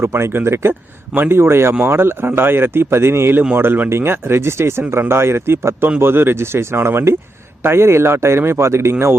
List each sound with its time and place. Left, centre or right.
0.0 s speech: right
0.7 s speech: right
6.0 s speech: right